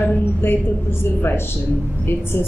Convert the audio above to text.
Data preservation. It's a